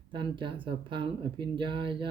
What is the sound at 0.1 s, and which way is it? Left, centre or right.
Speech, right.